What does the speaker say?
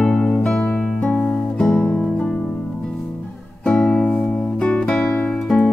(no speech)